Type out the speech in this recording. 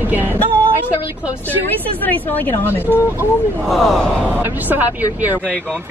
Again. Oh. I just got really close to her. She always says that I smell like an almond. Oh, almond. I'm just so happy you're here.